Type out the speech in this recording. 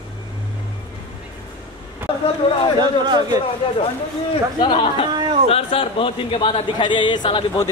Sir, sir, बहुत दिन के बाद आप दिखाई दिया, ये साला भी बहुत।